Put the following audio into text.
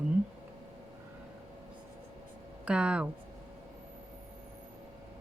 9